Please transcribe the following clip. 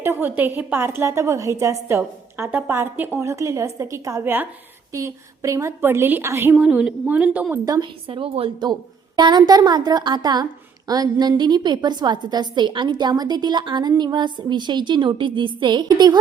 होते हे पार्थला आता बघायचं असतं. आता पार्थने ओळखलेलं असतं की काव्या ती प्रेमात पडलेली आहे म्हणून म्हणून तो मुद्दाम हे सर्व बोलतो. त्यानंतर मात्र आता नंदिनी पेपर्स वाचत असते आणि त्यामध्ये तिला आनंद निवास विषयीची नोटीस दिसते. तेव्हा.